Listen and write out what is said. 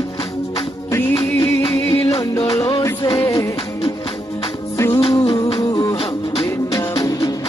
Ngilondoloze zuhambe nami.